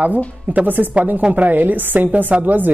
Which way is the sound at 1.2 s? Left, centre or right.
Right.